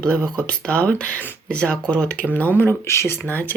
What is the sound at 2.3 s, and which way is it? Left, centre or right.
Speech, left.